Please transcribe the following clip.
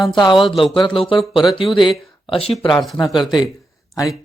आवाज लवकरात लवकर परत येऊ दे अशी प्रार्थना करते. आणि.